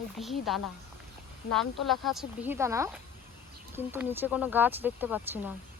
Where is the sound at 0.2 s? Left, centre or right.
Centre.